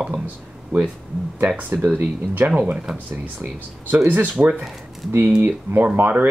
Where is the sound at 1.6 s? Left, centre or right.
Right.